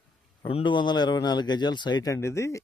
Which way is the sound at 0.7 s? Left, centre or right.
Left.